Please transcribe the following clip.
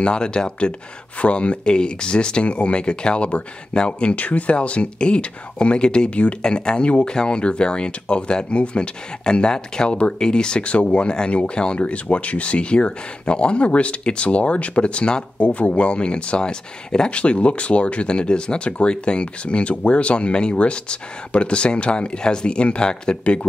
Not adapted from a existing Omega caliber. Now, in 2008, Omega debuted an annual calendar variant of that movement, and that caliber 8601 annual calendar is what you see here. Now, on my wrist, it's large, but it's not overwhelming in size. It actually looks larger than it is, and that's a great thing because it means it wears on many wrists, but at the same time, it has the impact that big